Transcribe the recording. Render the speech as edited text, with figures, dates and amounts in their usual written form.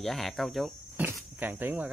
Giả hạt cô chú. Càng tiến qua.